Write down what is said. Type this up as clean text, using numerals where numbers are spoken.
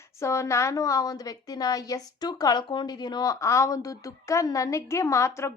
So ನಾನು ಆ ಒಂದು ವ್ಯಕ್ತಿನ ಎಷ್ಟು ಕಳ್ಕೊಂಡಿದ್ದೀನೋ ಆ ಒಂದು ದುಃಖ ನನಗೆ ಮಾತ್ರ.